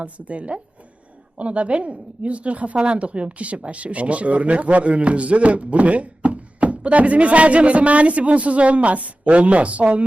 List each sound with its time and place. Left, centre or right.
0.0 s a woman's voice: right